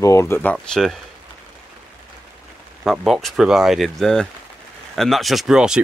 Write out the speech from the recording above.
Board that box provided there, and that's just brought it.